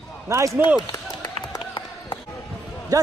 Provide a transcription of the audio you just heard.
Nice move.